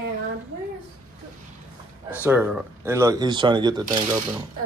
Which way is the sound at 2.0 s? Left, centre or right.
Centre.